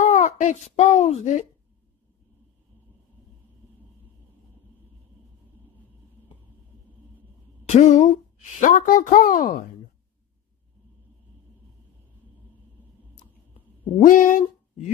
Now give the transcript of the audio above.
Exposed it to Chaka Khan. When